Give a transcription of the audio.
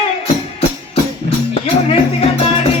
ಇವನ್ ಹೆಂಡತಿಗ ನಾರಿ.